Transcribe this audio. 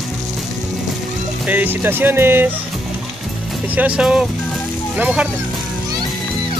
Felicitaciones. Precioso. No mojarte.